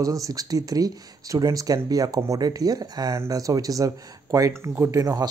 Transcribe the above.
1063 students can be accommodated here, and so which is a quite good,